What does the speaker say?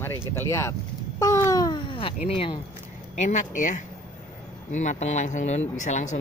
Mari kita lihat. Wah, ini yang enak ya. Ini matang langsung, bisa langsung.